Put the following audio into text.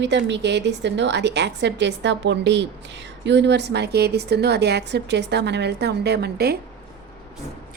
జీవితం మీకు ఏది ఇస్తుందో అది యాక్సెప్ట్ చేస్తా పోండి. యూనివర్స్ మనకి ఏది ఇస్తుందో అది యాక్సెప్ట్ చేస్తా మనం వెళ్తూ ఉండేమంటే.